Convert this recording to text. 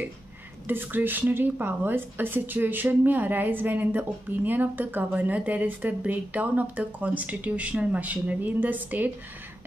Discretionary powers. A situation may arise when, in the opinion of the governor, there is the breakdown of the constitutional machinery in the state.